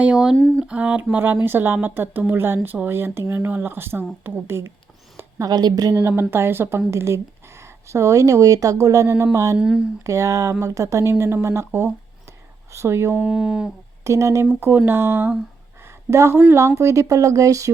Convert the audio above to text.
Ngayon at maraming salamat at tumulan. So ayan, tingnan nyo ang lakas ng tubig. Nakalibre na naman tayo sa pangdilig. So anyway, tag-ulan na naman, kaya magtatanim na naman ako. So yung tinanim ko na dahon lang, pwede pala guys.